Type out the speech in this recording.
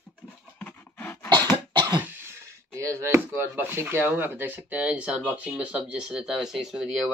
Yes, मैं इसको unboxing किया हूँ, आप देख सकते हैं जैसे अनबॉक्सिंग में सब जैसे रहता है वैसे इसमें दिया हुआ।